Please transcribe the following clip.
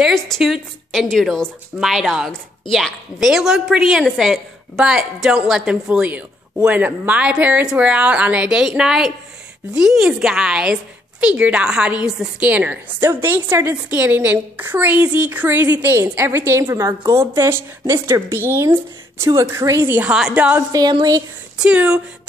There's Toots and Doodles, my dogs. Yeah, they look pretty innocent, but don't let them fool you. When my parents were out on a date night, these guys figured out how to use the scanner. So they started scanning in crazy, crazy things. Everything from our goldfish, Mr. Beans, to a crazy hot dog family, to